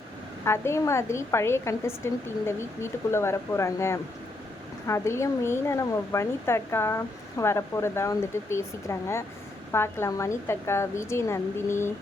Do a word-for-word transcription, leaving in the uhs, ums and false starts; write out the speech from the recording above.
அதே மாதிரி பழைய கண்டஸ்டன்ட் இந்த வீக் வீட்டுக்குள்ளே வரப்போகிறாங்க. அதுலேயும் மெயினாக நம்ம வனிதாக்கா வரப்போகிறதா வந்துட்டு பேசிக்கிறாங்க. பார்க்கலாம். வனிதாக்கா, விஜய் நந்தினி.